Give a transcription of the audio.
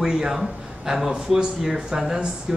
Weiyang. I'm a first-year finance